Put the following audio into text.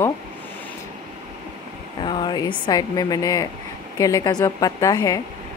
और इस साइड में मैंने केले का जो पत्ता है।